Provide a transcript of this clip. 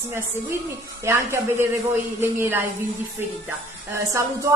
A seguirmi e anche a vedere poi le mie live in differita. Saluto.